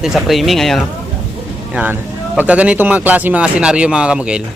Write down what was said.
Sa framing, ayan oh. Yan. Pagka ganitong mga klase mga senaryo mga kamukil,